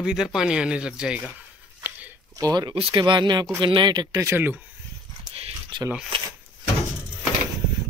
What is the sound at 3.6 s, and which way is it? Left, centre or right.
Speech, right.